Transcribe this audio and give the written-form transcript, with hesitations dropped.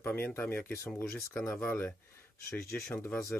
Pamiętam, jakie są łożyska na wale. 62.